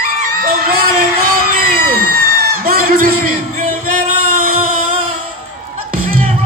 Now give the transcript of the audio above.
The one and only Introduce me. Martin Nievera!